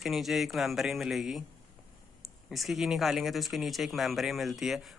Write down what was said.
इसके नीचे एक मेम्ब्रेन मिलेगी, इसकी की निकालेंगे तो इसके नीचे एक मेम्ब्रेन मिलती है।